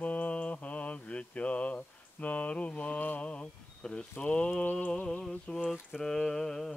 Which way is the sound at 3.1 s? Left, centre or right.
Left.